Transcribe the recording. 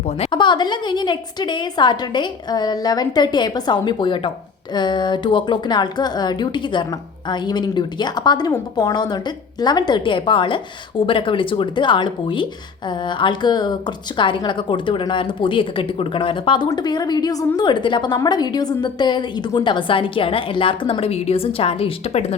പോകുന്നത്. അപ്പോൾ അതെല്ലാം കഴിഞ്ഞ് next day Saturday 11:30 ആയപ്പോൾ സൗമ്യ പോയി കേട്ടോ. 2 o'clock ആൾക്ക് ഡ്യൂട്ടിക്ക് കയറണം, ഈവനിങ് ഡ്യൂട്ടിക്ക്. അപ്പോൾ അതിന് മുമ്പ് പോകണമെന്നുണ്ട്. 11:30 ആയപ്പോൾ ആൾ ഊബറൊക്കെ വിളിച്ചു കൊടുത്ത് ആൾ പോയി. ആൾക്ക് കുറച്ച് കാര്യങ്ങളൊക്കെ കൊടുത്തു വിടണമായിരുന്നു, പൊതിയൊക്കെ കെട്ടി കൊടുക്കണമായിരുന്നു. അപ്പോൾ അതുകൊണ്ട് വേറെ വീഡിയോസ് ഒന്നും എടുത്തില്ല. അപ്പോൾ നമ്മുടെ വീഡിയോസ് ഇന്നത്തെ ഇതുകൊണ്ട് അവസാനിക്കുകയാണ്. എല്ലാവർക്കും നമ്മുടെ വീഡിയോസും ചാനലും ഇഷ്ടപ്പെടുന്നുണ്ട്.